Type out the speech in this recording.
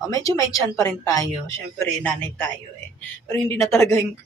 Oh, medyo may tiyan pa rin tayo. Siyempre, nanay tayo eh. Pero hindi na talaga yung